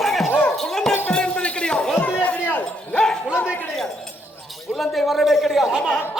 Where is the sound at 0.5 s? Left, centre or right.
Centre.